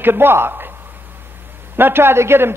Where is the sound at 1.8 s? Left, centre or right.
Right.